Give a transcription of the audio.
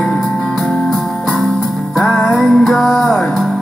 Thank God.